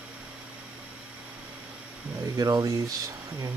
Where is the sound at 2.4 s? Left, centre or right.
Right.